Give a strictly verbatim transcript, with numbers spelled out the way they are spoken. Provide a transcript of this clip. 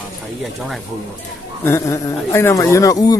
ဖာကြီးကကျောင်းနိုင်ဘုန်းကြီးပေါ့ဗျာ အဲအဲအဲအဲ့နာမှာရင်တော့ဦး။